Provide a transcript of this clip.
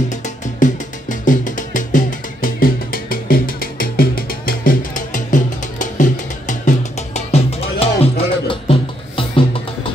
Kalebe.